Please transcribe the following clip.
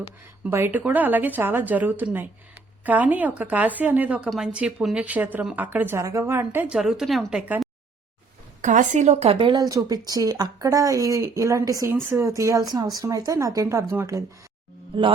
బయట కూడా అలాగే చాలా జరుగుతున్నాయి. కానీ ఒక కాశీ అనేది ఒక మంచి పుణ్యక్షేత్రం. అక్కడ జరగవా అంటే జరుగుతూనే ఉంటాయి. కానీ కాశీలో కబేళాలు చూపించి అక్కడ ఇలాంటి సీన్స్ తీయాల్సిన అవసరం అయితే నాకేంటో అర్థం అవట్లేదు.